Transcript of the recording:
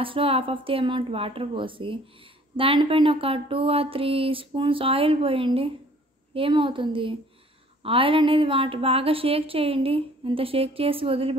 గ్లాస్లో half of the amount water పోసి దానిపైన ఒక 2 or 3 spoons oil పోయండి. ఏమవుతుంది? ఆయిల్ అనేది వాటర్ బాగా షేక్ చేయండి. ఎంత షేక్ చేసి వదిలి.